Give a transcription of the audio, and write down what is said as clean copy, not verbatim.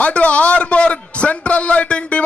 అటు Armoor central lighting.